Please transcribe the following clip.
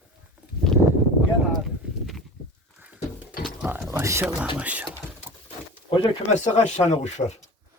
Gel abi. Ay, maşallah maşallah. Koca kümeste kaç tane kuş var?